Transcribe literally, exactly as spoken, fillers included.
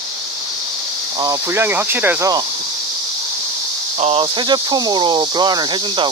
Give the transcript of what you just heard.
어, 불량이 확실해서 어, 새 제품으로 교환을 해준다고.